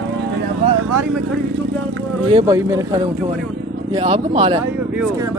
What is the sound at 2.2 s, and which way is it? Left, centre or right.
Speech, centre.